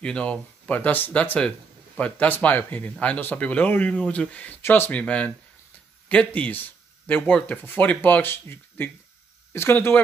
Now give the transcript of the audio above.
You know, but that's it. But that's my opinion. I know some people, oh, you know what you trust me, man. Get these. They worth it for 40 bucks. It's gonna do